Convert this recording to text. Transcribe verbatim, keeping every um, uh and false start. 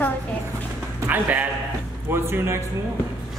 I'm bad. What's your next one?